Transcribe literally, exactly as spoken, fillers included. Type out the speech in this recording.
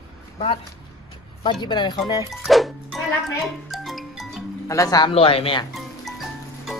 บาส บาสหยิบอะไรเขาแน่ น่ารักไหม อันละสามร้อยแม่